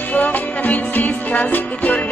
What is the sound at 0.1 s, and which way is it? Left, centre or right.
Music, left.